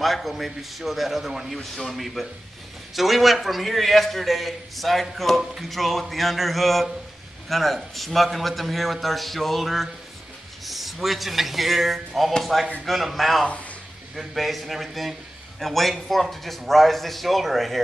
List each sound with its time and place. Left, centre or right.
0.0 s a man's voice: centre
13.5 s a sound: left
14.1 s a man's voice: centre